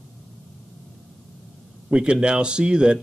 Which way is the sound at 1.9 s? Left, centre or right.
Centre.